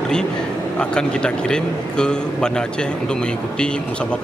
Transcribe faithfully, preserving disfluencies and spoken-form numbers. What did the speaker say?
Akan kita kirim ke Banda Aceh untuk mengikuti musabaqah.